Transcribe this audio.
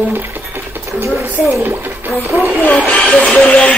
As I'm saying, I hope you liked this video.